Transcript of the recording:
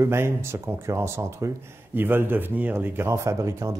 Eux-mêmes se concurrencent entre eux. Ils veulent devenir les grands fabricants de